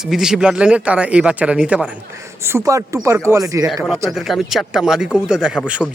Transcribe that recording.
বিদেশি ব্লাড লাইনের, তারা এই বাচ্চাটা নিতে পারেন। সুপার টুপার কোয়ালিটির একটা। আপনাদেরকে আমি চারটা মাদি কবুতর দেখাবো সবজি।